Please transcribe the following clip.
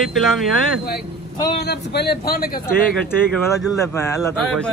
پلاویں ہے۔ ٹھیک ہے، ٹھیک ہے، ولا ڄلدے پئے ہیں، اللہ تعالیٰ خوش۔